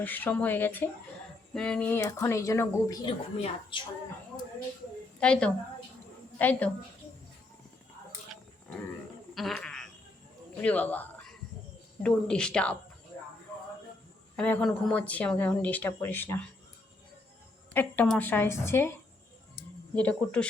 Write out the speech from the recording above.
পরিশ্রম হয়ে গেছে উনি এখন এই জন্য গভীর ঘুমে আচ্ছন্ন। তাই তো, তাই তো। ওরে বাবা, don't disturb. আমি এখন ঘুমোচ্ছি, আমাকে এখন ডিস্টার্ব করিস না। একটা মশা এসছে, যেটা কুট্টুস।